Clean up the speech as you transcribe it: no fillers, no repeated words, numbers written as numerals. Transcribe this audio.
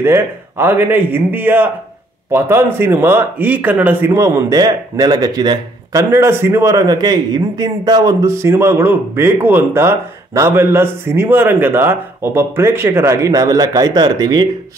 ಇದೆ. ಹಾಗೆಯೇ ಹಿಂದಿಯ ಪಠಾನ್ ಸಿನಿಮಾ ಈ ಕನ್ನಡ ಸಿನಿಮಾ ಮುಂದೆ ನೆಲಗಚ್ಚಿದೆ. ಕನ್ನಡ ಸಿನಿಮಾ ರಂಗಕ್ಕೆ ಇಂತಿಂಥ ಒಂದು ಸಿನಿಮಾಗಳು ಬೇಕು ಅಂತ ನಾವೆಲ್ಲ ಸಿನಿಮಾ ರಂಗದ ಒಬ್ಬ ಪ್ರೇಕ್ಷಕರಾಗಿ ನಾವೆಲ್ಲ ಕಾಯ್ತಾ ಇರ್ತೀವಿ.